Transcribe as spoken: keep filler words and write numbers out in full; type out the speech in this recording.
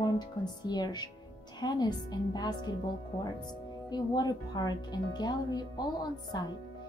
Concierge, tennis and basketball courts, a water park and gallery all on site.